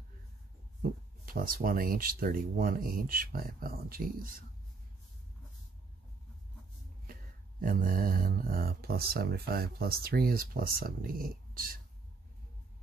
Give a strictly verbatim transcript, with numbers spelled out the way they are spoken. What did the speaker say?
Oop, plus one H, thirty-one H, my apologies. And then uh, plus seventy-five plus three is plus seventy-eight.